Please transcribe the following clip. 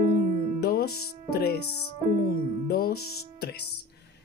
1, 2, 3, 1, 2, 3.